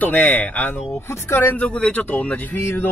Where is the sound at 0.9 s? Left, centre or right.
Left.